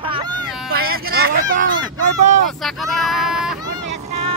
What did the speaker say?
Bayad ka na! Way pa! Way pa! Wasak ka na!